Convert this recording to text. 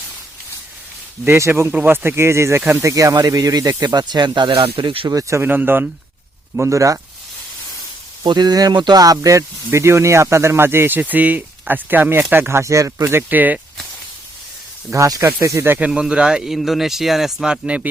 দেশ এবং প্রবাস থেকে যে যেখান থেকে আমার এই ভিডিওটি দেখতে পাচ্ছেন তাদের আন্তরিক শুভেচ্ছা অভিনন্দন। বন্ধুরা, প্রতিদিনের মতো আপডেট ভিডিও নিয়ে আপনাদের মাঝে এসেছি। আজকে আমি একটা ঘাসের প্রজেক্টে ঘাস কাটতেছি। দেখেন বন্ধুরা, ইন্দোনেশিয়ান স্মার্ট।